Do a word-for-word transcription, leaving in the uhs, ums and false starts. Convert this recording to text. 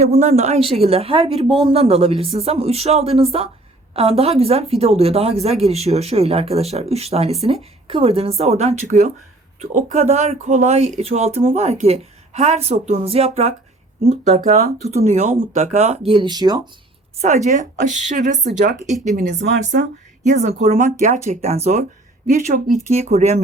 Bunların da aynı şekilde her bir boğumdan da alabilirsiniz ama üçlü aldığınızda daha güzel fide oluyor. Daha güzel gelişiyor. Şöyle arkadaşlar, üç tanesini kıvırdığınızda oradan çıkıyor. O kadar kolay çoğaltımı var ki her soktuğunuz yaprak mutlaka tutunuyor, mutlaka gelişiyor. Sadece aşırı sıcak ikliminiz varsa yazın korumak gerçekten zor. Birçok bitkiyi koruyamıyorsunuz.